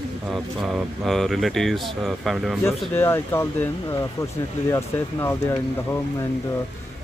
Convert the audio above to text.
Relatives, family members? Yesterday I called them. Fortunately, they are safe now. They are in the home and.